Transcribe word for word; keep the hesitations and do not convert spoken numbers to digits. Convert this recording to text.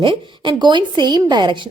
And go in same direction.